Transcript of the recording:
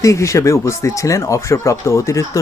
হিসেবে উপস্থিত ছিলেন অবসরপ্রাপ্ত অতিরিক্ত